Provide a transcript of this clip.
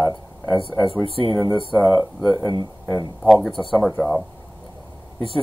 As we've seen in this, in Paul Gets a Summer Job. He's just